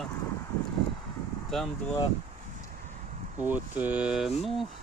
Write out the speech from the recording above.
Там два. От, ну,